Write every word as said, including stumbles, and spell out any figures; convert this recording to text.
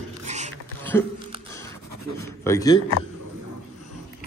Thank you.